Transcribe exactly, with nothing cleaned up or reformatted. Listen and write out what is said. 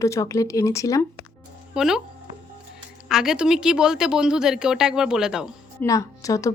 Chocolate এনেছিলাম। মনু, আগে তুমি কি বলতে বন্ধুদেরকে ওটা একবার বলে দাও। না, যত।